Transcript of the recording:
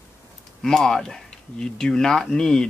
Mod. You do not need